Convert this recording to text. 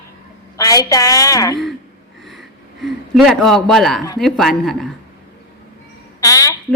ไปจ้า เลือดออกบ่ล่ะ ในฝันหั่นน่ะ ฮะ